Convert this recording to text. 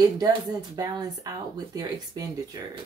It doesn't balance out with their expenditures.